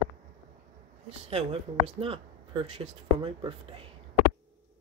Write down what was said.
This, however, was not purchased for my birthday.